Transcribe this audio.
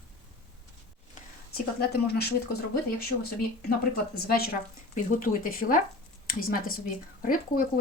Ці котлети можна швидко зробити, якщо ви собі, наприклад, з вечора підготуєте філе, візьмете собі рибку, яку